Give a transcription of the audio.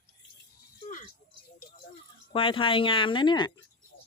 ควายไทยงามนะเนี่ย